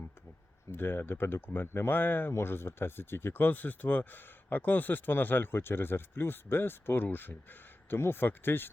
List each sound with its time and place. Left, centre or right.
0.7 s speech: left